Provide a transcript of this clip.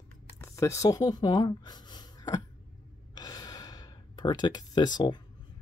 Thistle? What? Partick Thistle.